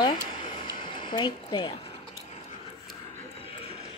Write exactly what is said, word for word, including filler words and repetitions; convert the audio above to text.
Right there.